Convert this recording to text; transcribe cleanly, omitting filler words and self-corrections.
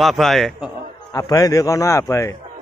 Abahe. Abahe ndek kono abahe.